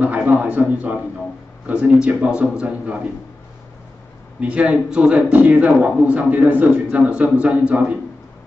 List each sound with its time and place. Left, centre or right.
0.0 s a man's voice: centre
4.4 s a man's voice: centre